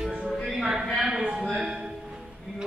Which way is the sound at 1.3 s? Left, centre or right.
Right.